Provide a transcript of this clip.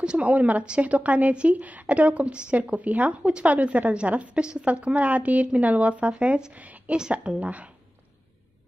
كنتم أول مرة تشاهدوا قناتي أدعوكم تشتركوا فيها وتفعلوا زر الجرس باش توصلكم العديد من الوصفات إن شاء الله.